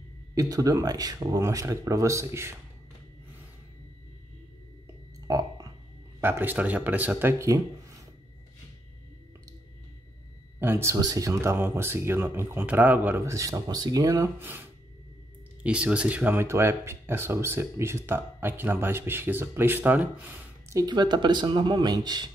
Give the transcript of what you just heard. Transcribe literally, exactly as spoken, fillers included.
E tudo mais. Eu vou mostrar aqui pra vocês. Ó, a Play Store já apareceu até aqui. Antes vocês não estavam conseguindo encontrar, agora vocês estão conseguindo. E se você tiver muito app, é só você digitar aqui na barra de pesquisa Play Store e que vai estar aparecendo normalmente.